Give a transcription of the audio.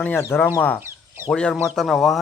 ધરામાં ખોડિયાર માતાના વાહન.